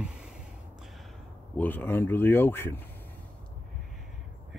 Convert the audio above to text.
Was under the ocean.